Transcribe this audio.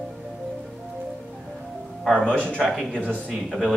Our motion tracking gives us the ability